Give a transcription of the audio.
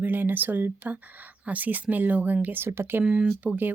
ಬೇಳೆನ ಸ್ವಲ್ಪ ಹಸಿ ಸ್ಮೆಲ್ ಹೋಗಂಗೆ ಸ್ವಲ್ಪ ಕೆಂಪುಗೆ.